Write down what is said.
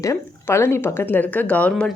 பழனி பக்கத்தில் இருக்க கவர்மெண்ட்.